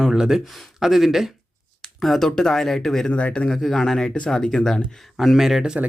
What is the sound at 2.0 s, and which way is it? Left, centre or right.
Speech, centre.